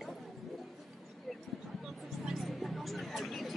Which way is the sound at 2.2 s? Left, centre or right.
Centre.